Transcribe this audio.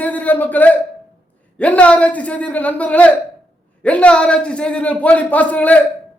செய்தீர்கள் மக்களே? என்ன ஆராய்ச்சி செய்தீர்கள் நண்பர்களே? என்ன ஆராய்ச்சி செய்தீர்கள் போலி பாஸ்டர்களே?